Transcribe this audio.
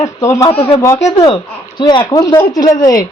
তোর মা তোকে বকে তো, তুই এখন দই তুলে দে।